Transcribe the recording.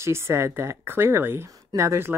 She said that clearly, now there's